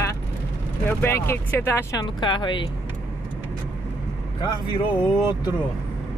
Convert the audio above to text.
Meu bem, o que que você tá achando do carro aí? O carro virou outro.